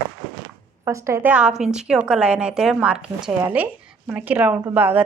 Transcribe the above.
First అయితే half ఇంచ్కి ఒక line అయితే మార్కింగ్ చేయాలి. మనకి రౌండ్ బాగా.